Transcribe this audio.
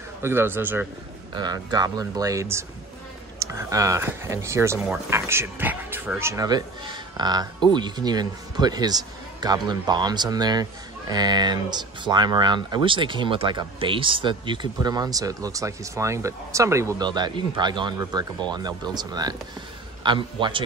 Look at those. Those are Goblin Blades. And here's a more action-packed version of it. Ooh, you can even put his Goblin bombs on there and fly them around. I wish they came with like a base that you could put them on so it looks like he's flying, but somebody will build that. You can probably go on Rebrickable and they'll build some of that. I'm watching.